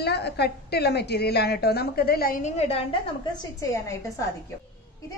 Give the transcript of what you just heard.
നല്ല കട്ടിയുള്ള മെറ്റീരിയൽ ആണ് കേട്ടോ. നമുക്കിത് ലൈനിങ് ഇടാണ്ട് നമുക്ക് സ്റ്റിച്ച് ചെയ്യാനായിട്ട് സാധിക്കും. ഇത്.